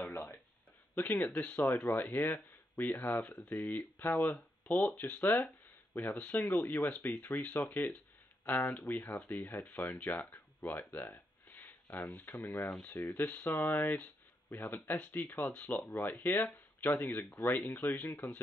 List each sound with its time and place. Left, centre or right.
0.9 s speech: left
10.3 s a sound: centre
12.0 s speech: centre
12.4 s speech: left